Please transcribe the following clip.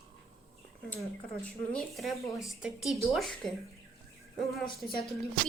Коротше, мені треба ось такі дошки. Ви можете взяти любі.